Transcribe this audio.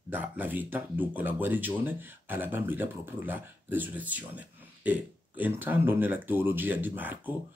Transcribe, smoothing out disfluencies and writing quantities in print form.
Dalla vita, dunque la guarigione, alla bambina proprio la risurrezione. E entrando nella teologia di Marco,